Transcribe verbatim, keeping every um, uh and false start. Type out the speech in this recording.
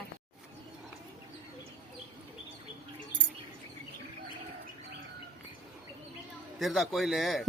தெரியுதா கோயில்?